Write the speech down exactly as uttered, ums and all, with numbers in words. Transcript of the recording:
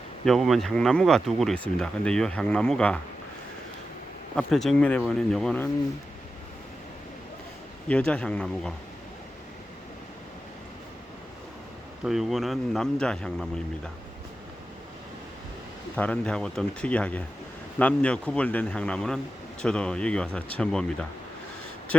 요 보면 향나무가 두 그루 있습니다. 근데 이 향나무가 앞에 정면에 보이는 요거는 여자 향나무고 또 요거는 남자 향나무입니다. 다른 데하고 좀 특이하게 남녀 구별된 향나무는 저도 여기 와서 처음 봅니다.